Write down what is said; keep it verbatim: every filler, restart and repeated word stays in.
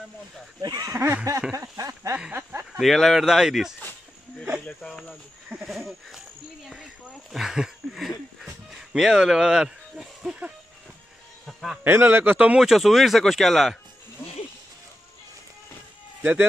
Diga la verdad, Iris. Mira, ahí le estaba hablando. Sí, bien rico, eh. Miedo le va a dar. Eh, no le costó mucho subirse, Coxquiala. Ya tiene.